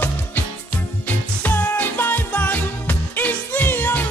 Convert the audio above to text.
Survival is the